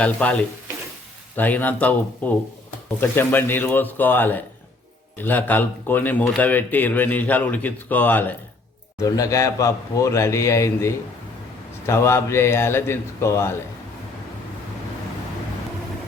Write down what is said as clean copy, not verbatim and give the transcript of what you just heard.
కలపాలి. తగినంత ఉప్పు, ఒక చెంబడి నీళ్ళు పోసుకోవాలి. ఇలా కలుపుకొని మూత పెట్టి 20 నిమిషాలు ఉడికించుకోవాలి. దొండకాయ పప్పు రెడీ అయింది. స్టవ్ ఆఫ్ చేయాలి, దించుకోవాలి.